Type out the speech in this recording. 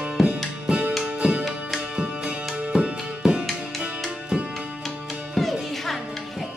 Haere hana he.